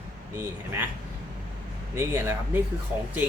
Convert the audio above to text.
นี่เห็นไหม นี่แหละครับนี่คือของจริง